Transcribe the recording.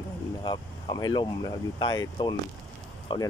กันนะครับทำให้ร่มนะครับอยู่ใต้ต้น เขาเนี่ย